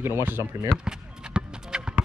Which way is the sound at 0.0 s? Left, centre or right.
Right.